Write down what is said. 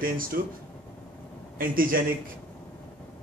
Pertains to antigenic.